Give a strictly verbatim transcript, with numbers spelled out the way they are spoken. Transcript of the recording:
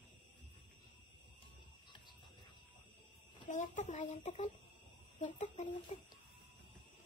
មកញ៉ាំទឹកមកញ៉ាំទឹកកូនញ៉ាំទឹកមកញ៉ាំទឹក។